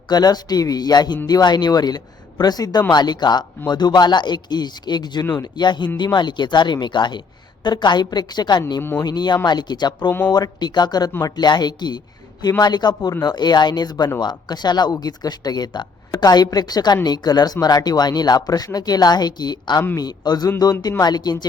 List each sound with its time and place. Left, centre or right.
0.1 s speech: left
10.1 s speech: left
10.3 s speech: left